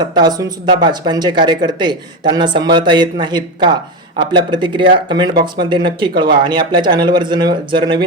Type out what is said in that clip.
सत्ता असून सुद्धा भाजपांचे कार्यकर्ते त्यांना सांभाळता येत नाहीत का? आपल्या प्रतिक्रिया कमेंट बॉक्समध्ये नक्की कळवा आणि आपल्या चॅनलवर जर नवीन.